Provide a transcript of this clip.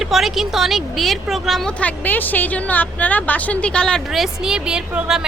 এরপরে কিন্তু অনেক বিয়ের প্রোগ্রামও থাকবে, সেই জন্য আপনারা বাসন্তী কালার ড্রেস নিয়ে বিয়ের প্রোগ্রাম।